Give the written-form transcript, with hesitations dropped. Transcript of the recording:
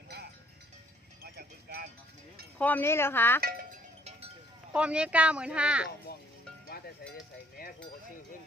มาจากบึงการ โคมนี้เหรอคะ โคมนี้95,000 มองมาแต่ใส่แต่ใส่แม่ผู้เขาซื้อขึ้น